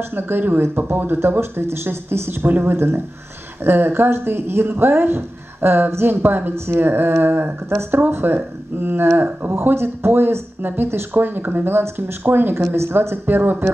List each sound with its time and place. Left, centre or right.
0.1 s speech: right
12.6 s speech: right